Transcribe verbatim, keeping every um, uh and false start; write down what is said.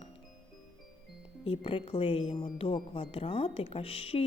І приклеїмо до квадратика ще.